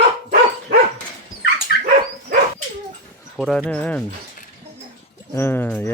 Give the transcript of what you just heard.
보라는.